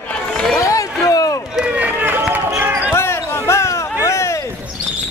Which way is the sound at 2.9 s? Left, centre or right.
Left.